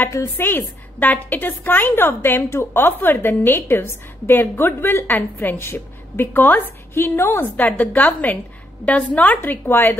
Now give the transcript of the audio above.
Says that it is kind of them to offer the natives their goodwill and friendship because he knows that the government does not require.